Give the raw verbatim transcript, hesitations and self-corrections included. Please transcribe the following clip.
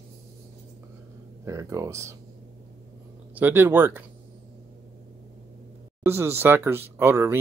There it goes. So it did work. This is soccer's outer arena.